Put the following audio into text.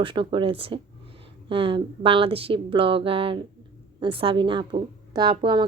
প্রশ্ন করেছে বাংলাদেশি ব্লগার সাবিনা আপু। তো আপু আমাকে।